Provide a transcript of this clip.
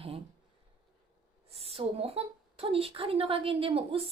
へん。そう、もう本当に光の加減でもう。